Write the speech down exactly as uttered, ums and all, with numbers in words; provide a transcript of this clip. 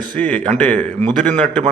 అంటే ముదిరినట్టు.